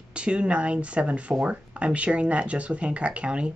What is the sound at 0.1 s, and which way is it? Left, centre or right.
Speech, right.